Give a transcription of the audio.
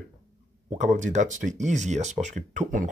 Ou kapab di that's the easiest, paske tout moun.